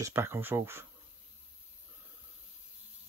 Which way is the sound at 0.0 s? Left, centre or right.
Centre.